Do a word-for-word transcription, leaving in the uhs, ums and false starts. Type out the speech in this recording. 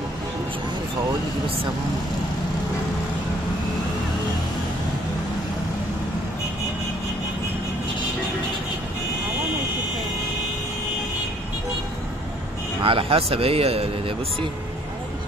مش عارف أقول لك إيه بس يا ماما. علامة استفهام. على حسب هي، بصي.